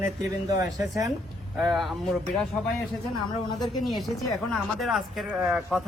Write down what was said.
নেতৃবৃন্দ এসেছেন, মুরব্বীরা সবাই এসেছেন, আমরা ওনাদেরকে নিয়ে এসেছি। এখন আমাদের আজকের কথা।